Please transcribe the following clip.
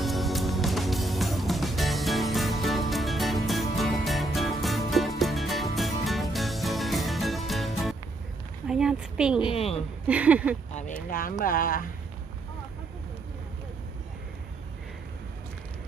Ayam sping. Ambil gambar.